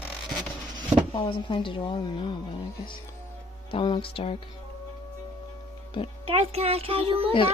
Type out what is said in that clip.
Well, I wasn't planning to do all of them now, but I guess that one looks dark. But guys, can I try doing that?